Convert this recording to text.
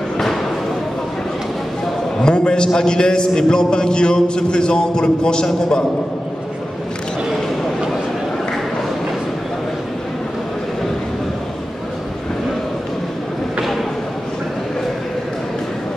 Moumèche Aguilès et Blancpain Guillaume se présentent pour le prochain combat.